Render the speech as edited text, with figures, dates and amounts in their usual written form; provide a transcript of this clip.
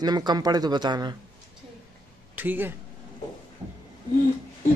इतने में कम पड़े तो बताना, ठीक है।